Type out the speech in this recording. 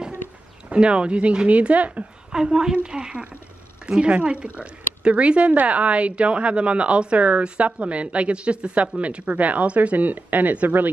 No, do you think he needs it? I want him to have it because he doesn't like the GERD. The reason that I don't have them on the ulcer supplement, like it's just a supplement to prevent ulcers, and it's a really